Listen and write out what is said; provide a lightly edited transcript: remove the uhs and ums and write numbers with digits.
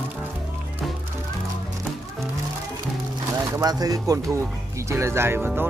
Đây, các bác thấy cái cồn thù kỳ chỉ là dày và tốt.